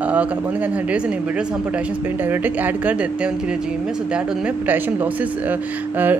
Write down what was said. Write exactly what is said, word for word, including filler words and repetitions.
Carbonic anhydrase inhibitors हम potassium sparing diuretic add कर देते हैं उनकी रजीम में, सो that उनमें पोटेशियम लॉसेस।